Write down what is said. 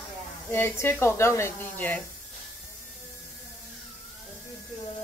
Yeah, it tickled, don't it, DJ?